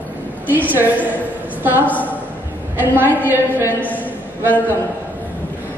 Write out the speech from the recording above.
Teachers, staffs, and my dear friends, welcome.